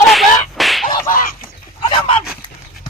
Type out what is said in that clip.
અરે.